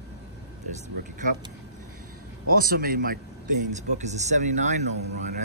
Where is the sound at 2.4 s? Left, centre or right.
Right.